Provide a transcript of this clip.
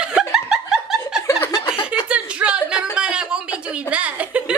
It's a drug. Never mind, I won't be doing that.